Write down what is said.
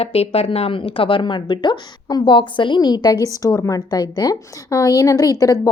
ಪೇಪರ್ನ ಕವರ್ ಮಾಡಿಬಿಟ್ಟು ಬಾಕ್ಸಲ್ಲಿ ನೀಟಾಗಿ ಸ್ಟೋರ್ ಮಾಡ್ತಾ ಇದ್ದೆ. ಏನಂದರೆ ಈ ಥರದ.